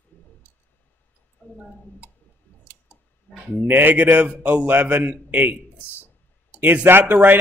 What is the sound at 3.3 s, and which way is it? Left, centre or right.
Speech, left.